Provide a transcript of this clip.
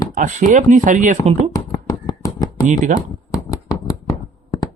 ఆ షేప్ని సరి చేసుకుంటూ నీట్గా.